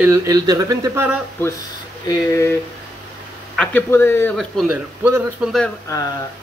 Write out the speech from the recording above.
El de repente para, pues, ¿a qué puede responder? Puede responder a